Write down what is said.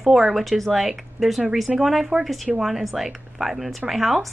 4, which is like, there's no reason to go on I-4 because Tijuana is like 5 minutes from my house.